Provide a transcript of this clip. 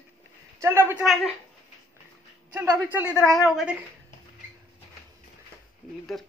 चल डॉबी चल आजा, चल डॉबी चल, इधर आया होगा देख इधर।